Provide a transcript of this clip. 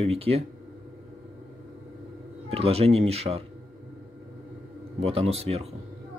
Приложение Мишар. Вот оно сверху.